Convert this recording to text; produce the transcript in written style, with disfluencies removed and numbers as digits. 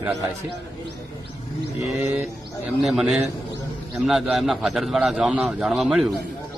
થાય છે. એ એમને મને એમના ફાધર દ્વારા જાણવા મળ્યું.